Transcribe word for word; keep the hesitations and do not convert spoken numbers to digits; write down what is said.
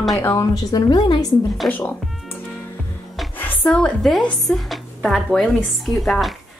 My own, which has been really nice and beneficial. So this bad boy, let me scoot back.